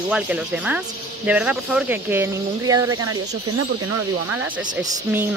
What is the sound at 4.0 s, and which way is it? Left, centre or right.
Speech, right.